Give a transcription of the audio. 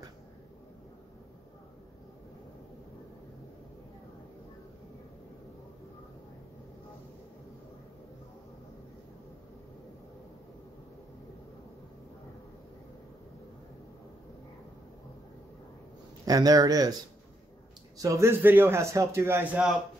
And there it is. So if this video has helped you guys out,